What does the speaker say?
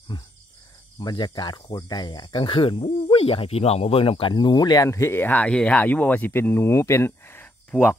บรรยากาศโคตรได้อะ กลางคืน อุ้ย อยากให้พี่น้องมาเบิ่งนำกัน หนูแล่นเฮฮาเฮฮาอยู่ บ่ว่าสิเป็นหนู เป็นพวก